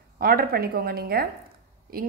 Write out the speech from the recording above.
Order பண்ணிக்கோங்க நீங்கள்.